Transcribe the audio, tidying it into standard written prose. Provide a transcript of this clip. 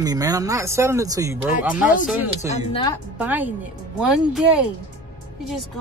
Me, man. I'm not selling it to you, bro. I'm not selling it to you. I'm not buying it. One day, you just go.